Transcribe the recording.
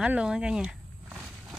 Hết luôn á cả nhà.